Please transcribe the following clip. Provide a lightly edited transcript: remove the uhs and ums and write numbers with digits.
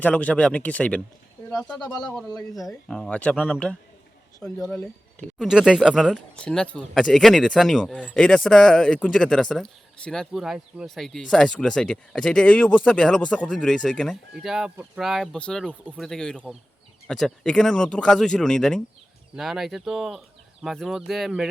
চালক হিসাবে আপনি কি চাইবেন? এই রাস্তাটা ভালো করার লাগি চাই। ও আচ্ছা, আপনার নামটা? সঞ্জয় আলী। ঠিক। কোন জায়গাতে আপনার? শ্রীনাথপুর। আচ্ছা, এখানে স্থানীয়। এই রাস্তাটা কোন জায়গাতে রাস্তাটা? শ্রীনাথপুর হাই স্কুলের সাইডে। হাই স্কুলের সাইডে। আচ্ছা, এটা এই অবস্থা, বেহাল অবস্থা কতদিন ধরে হয়েছে এখানে? এটা প্রায় বছরের উপরে থেকে ওইরকম। আচ্ছা, এখানে নতুন কাজ হয়েছিল নি ইদানিং? না না, এটা তো মাঝে মধ্যে।